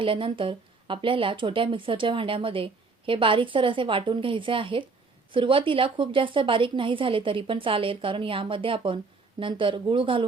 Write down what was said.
आल्यानंतर आपल्याला छोट्या मिक्सरच्या भांड्यामध्ये हे बारीकसर असे वाटून घ्यायचे आहेत. सुरुवातीला खूप जास्त बारीक नाही झाले तरी पण चालेल, कारण यामध्ये आपण नंतर गूळ घालून.